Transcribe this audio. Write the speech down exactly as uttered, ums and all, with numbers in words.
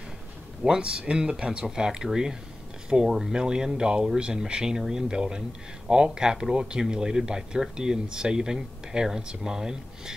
Once in the pencil factory, four million dollars in machinery and building, all capital accumulated by thrifty and saving parents of mine.